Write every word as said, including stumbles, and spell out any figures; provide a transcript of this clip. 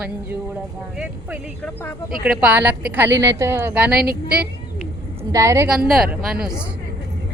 मंजूळ. इकडे पहा लागते खाली, नाही तर गाणं निघते डायरेक्ट अंदर माणूस.